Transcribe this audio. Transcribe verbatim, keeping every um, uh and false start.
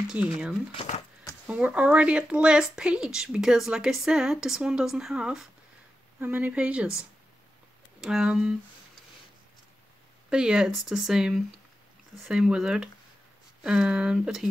Again. And we're already at the last page because, like I said, this one doesn't have that many pages. Um, but yeah, it's the same, the same wizard, and adhesive.